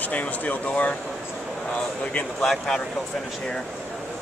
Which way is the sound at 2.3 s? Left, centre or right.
Centre.